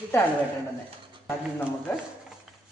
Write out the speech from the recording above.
ഇട്ടാണ് വെട്ടേണ്ടത്. ആദ്യം നമുക്ക്.